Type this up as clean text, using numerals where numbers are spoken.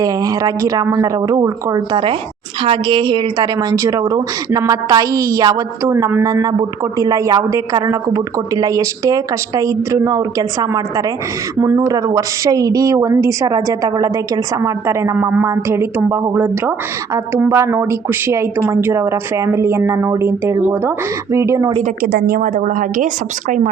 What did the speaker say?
ರಾಗಿ ರಾಮಣ್ಣರವರು ಉಳ್ಕೊಳ್ತಾರೆ. ಹಾಗೆ ಹೇಳ್ತಾರೆ ಮಂಜೂರವರು, ನಮ್ಮ ತಾಯಿ ಯಾವತ್ತೂ ನಮ್ಮನ್ನು ಬಿಟ್ಕೊಟ್ಟಿಲ್ಲ, ಯಾವುದೇ ಕಾರಣಕ್ಕೂ ಬಿಟ್ಕೊಟ್ಟಿಲ್ಲ. ಎಷ್ಟೇ ಕಷ್ಟ ಇದ್ರೂ ಅವ್ರು ಕೆಲಸ ಮಾಡ್ತಾರೆ. 300 ವರ್ಷ ಇಡೀ ಒಂದು ದಿವಸ ರಜೆ ತಗೊಳ್ಳದೆ ಕೆಲಸ ಮಾಡ್ತಾರೆ ನಮ್ಮಮ್ಮ ಅಂತ ಹೇಳಿ ತುಂಬ ಹೊಗಳಿದ್ರು. ತುಂಬ ನೋಡಿ ಖುಷಿ ಆಯಿತು ಮಂಜೂರವರ ಫ್ಯಾಮಿಲಿಯನ್ನು ನೋಡಿ ಅಂತ ಹೇಳ್ಬೋದು. ವಿಡಿಯೋ ನೋಡಿದ್ದಕ್ಕೆ ಧನ್ಯವಾದಗಳು. ಹಾಗೆ ಸಬ್ಸ್ಕ್ರೈಬ್.